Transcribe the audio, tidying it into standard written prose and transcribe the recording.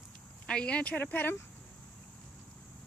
Are you going to try to pet him?